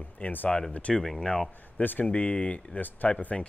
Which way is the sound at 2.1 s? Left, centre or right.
Left.